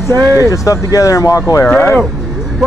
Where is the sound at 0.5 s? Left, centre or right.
Left.